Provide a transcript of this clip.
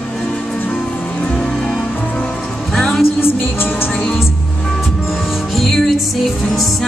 Mountains make you crazy. Here it's safe and sound.